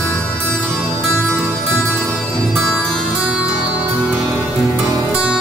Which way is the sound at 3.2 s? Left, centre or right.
Centre.